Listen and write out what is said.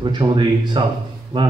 Facciamo dei salti.